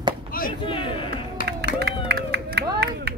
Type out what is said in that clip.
9.